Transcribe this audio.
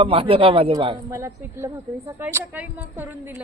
माझं खा, माझं बाळ. मला पिठलं भाकरी सकाळी सकाळी मग करून दिलं.